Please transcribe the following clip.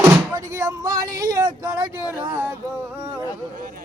இப்படிக்கு அம்மாளிய கலடுறாகோ.